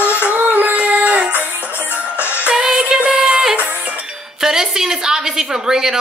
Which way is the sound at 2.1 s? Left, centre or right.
Left.